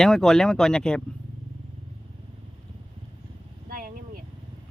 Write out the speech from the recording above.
ลี้ยงไว้ก่อนเลี้ยงไว้ก่อนอย่าเก็บ ได้ยังนี่มึงเนี่ย